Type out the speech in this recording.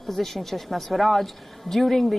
Opposition Sushma Swaraj during the